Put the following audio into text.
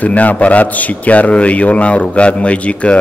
Neapărat și chiar eu l-am rugat, măi Gică,